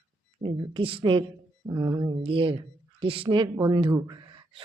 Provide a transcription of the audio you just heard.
কৃষ্ণের বন্ধু।